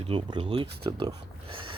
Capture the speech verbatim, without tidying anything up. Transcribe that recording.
Добре листя дав.